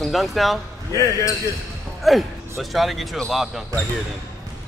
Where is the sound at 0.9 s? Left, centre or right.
Left.